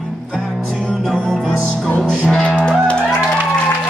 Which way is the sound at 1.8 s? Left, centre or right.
Left.